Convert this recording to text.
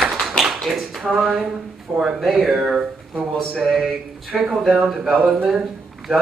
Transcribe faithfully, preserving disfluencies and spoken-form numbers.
It's time for a mayor who will say trickle-down development.